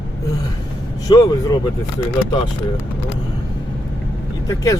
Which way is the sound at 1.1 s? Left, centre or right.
Centre.